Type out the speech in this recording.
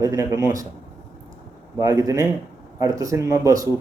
ഇതിനേക്കാൾ മോശം. ഭാഗ്യത്തിന് അടുത്ത സിനിമ.